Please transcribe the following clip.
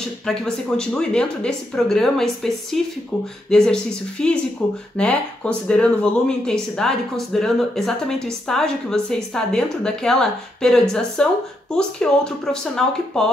Para que você continue dentro desse programa específico de exercício físico, né? Considerando volume e intensidade, considerando exatamente o estágio que você está dentro daquela periodização, busque outro profissional que